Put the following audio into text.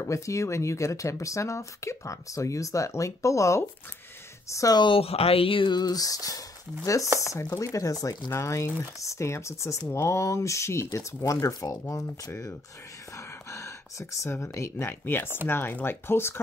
With you, and you get a 10% off coupon. So use that link below. So I used this, I believe it has like 9 stamps. It's this long sheet. It's wonderful. 1, 2, 3, 4, 6, 7, 8, 9. Yes, 9, like postcard.